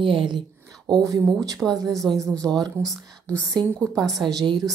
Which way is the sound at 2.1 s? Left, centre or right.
Centre.